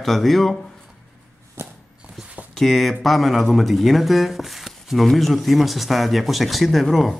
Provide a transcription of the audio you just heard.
Τα δύο. Και πάμε να δούμε τι γίνεται. Νομίζω ότι είμαστε στα 260 ευρώ.